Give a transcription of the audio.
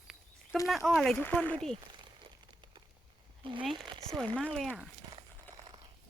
กำลังอ่อนเลยทุกคนดูดิ เห็นไหมสวยมากเลยอ่ะ